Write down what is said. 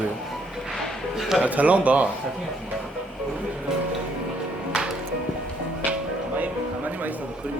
아, 잘 나온다. 가만히만 있어도 그림.